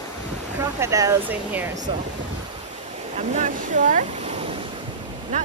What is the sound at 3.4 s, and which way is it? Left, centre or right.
Speech, right.